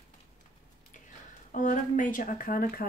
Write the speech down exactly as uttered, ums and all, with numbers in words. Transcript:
A lot of major arcana cards.